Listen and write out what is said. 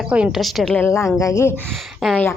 ಯಾಕೋ ಇಂಟ್ರೆಸ್ಟ್ ಇರಲಿಲ್ಲ, ಹಂಗಾಗಿ.